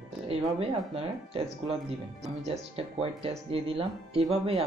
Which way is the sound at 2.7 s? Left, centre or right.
Right.